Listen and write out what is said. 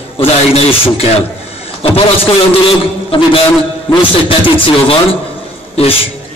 Odáig ne jussunk el. A palack olyan dolog, amiben most egy petíció van, és